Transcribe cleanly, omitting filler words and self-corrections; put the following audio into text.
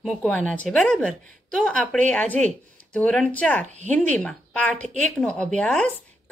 મૂકવાના છે, બરાબર? તો આપણે આજે ધોરણ 4 હિન્દીમાં પાઠ 1નો અભ્યાસ.